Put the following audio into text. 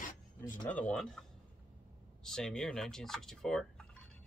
Here's another one. Same year, 1964.